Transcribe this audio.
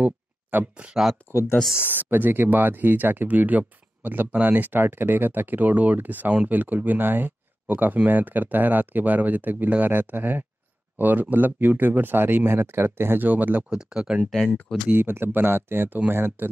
अब रात को 10 बजे के बाद ही जाके वीडियो मतलब बनाने स्टार्ट करेगा, ताकि रोड वोड की साउंड बिल्कुल भी ना आए। वो काफ़ी मेहनत करता है, रात के 12 बजे तक भी लगा रहता है। और मतलब यूट्यूबर सारे ही मेहनत करते हैं, जो मतलब खुद का कंटेंट खुद ही मतलब बनाते हैं, तो मेहनत तो।